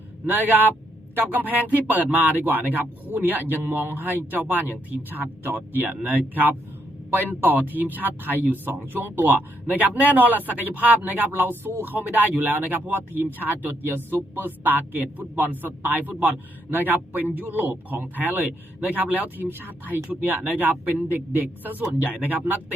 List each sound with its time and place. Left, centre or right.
0.3 s a man's voice: right